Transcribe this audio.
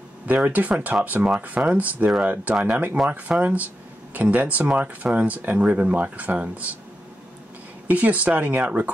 There are different types of microphones. There are dynamic microphones, condenser microphones, and ribbon microphones. If you're starting out